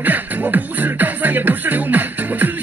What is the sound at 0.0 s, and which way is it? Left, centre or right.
Music, right.